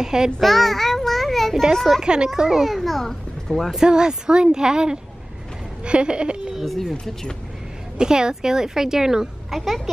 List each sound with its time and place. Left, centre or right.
0.0 s a woman's voice: centre
0.4 s a child's voice: centre
2.0 s a woman's voice: centre
2.6 s a child's voice: centre
3.8 s speech: centre
6.6 s speech: centre
8.0 s a woman's voice: centre
9.5 s a child's voice: centre